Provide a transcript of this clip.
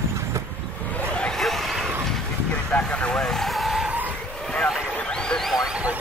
Thank you. It's getting back underway. May not make a difference at this point, but.